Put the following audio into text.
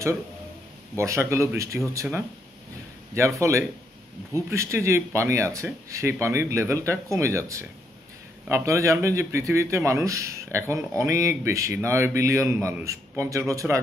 বর্ষাকালেও বৃষ্টি হচ্ছে না, যার ফলে ভূপৃষ্ঠে যে পানি আছে সেই পানির লেভেলটা কমে যাচ্ছে। আপনারা জানবেন যে পৃথিবীতে মানুষ এখন অনেক বেশি, 9 বিলিয়ন মানুষ। 50 বছর।